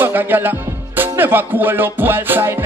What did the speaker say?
Bag a gyal never cool up wild side.